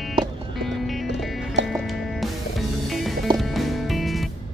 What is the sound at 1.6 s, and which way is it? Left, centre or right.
Music, right.